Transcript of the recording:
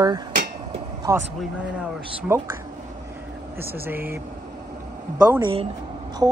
Possibly 9-hour smoke. This is a bone-in,